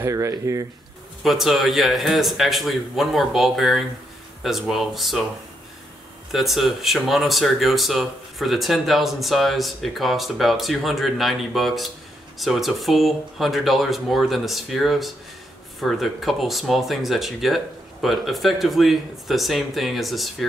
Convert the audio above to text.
Right here. But yeah, it has actually one more ball bearing as well. So that's a Shimano Saragosa. For the 10,000 size, it cost about 290 bucks. So it's a full $100 more than the Spheros for the couple small things that you get. But effectively, it's the same thing as the